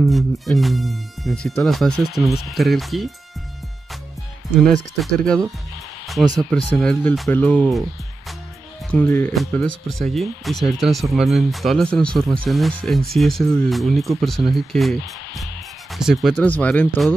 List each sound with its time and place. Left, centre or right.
0.0 s speech: centre
4.9 s speech: centre
6.5 s speech: centre
8.9 s speech: centre